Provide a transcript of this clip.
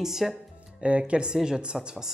Quer seja de satisfação.